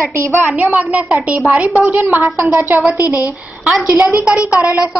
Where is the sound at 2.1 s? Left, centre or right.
Right.